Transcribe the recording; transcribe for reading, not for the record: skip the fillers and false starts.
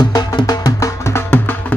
(no speech)